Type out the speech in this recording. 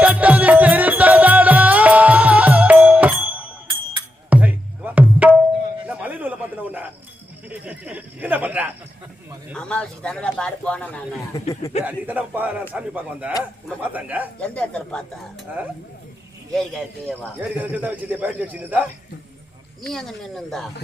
கெட்டது தெரிந்ததாடா. ஏய், இங்க வா. என்ன மலையனூர்ல பார்த்தன உன்ன? என்ன பண்ற? அமாவாசைக்கு தானடா பாரு போனேன் நானு. ஏய், அன்னைக்கு தானே நான் சாமி பார்க்க வந்தேன், உன்னை பார்த்தாங்க. எந்த இடத்துல பார்த்தா? ஆ? ஏரிக்கார கீழவா? ஏறி கணக்கு தான் வச்சிருந்தேன், பேட்டரி வச்சிருந்தா. நீ எங்க நின்னுந்தா?